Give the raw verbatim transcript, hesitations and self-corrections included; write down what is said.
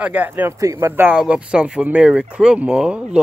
I got them pick my dog up something for Merry Christmas.